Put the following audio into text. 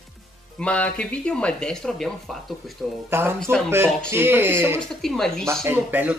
Ma che video maldestro abbiamo fatto questo Tanto unboxing? Perché siamo stati malissimo. Ma è il bello.